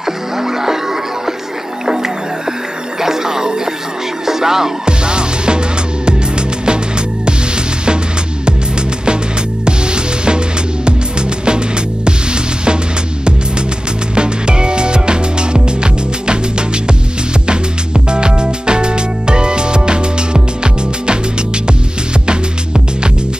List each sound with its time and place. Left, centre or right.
0.0 s music: centre
3.0 s music: centre
4.8 s music: right
9.7 s music: right
11.4 s music: right
14.1 s music: right